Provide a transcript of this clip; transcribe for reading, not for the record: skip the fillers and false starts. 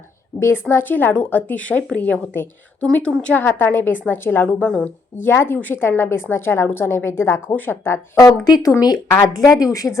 बेसनाचे लाडू अतिशय प्रिय होते. तुम्ही तुमच्या हाताने बेसनाचे लाडू बनवून या दिवशी त्यांना बेसनाच्या लाडूचा नैवेद्य दाखवू शकतात. अगदी तुम्ही आदल्या दिवशी.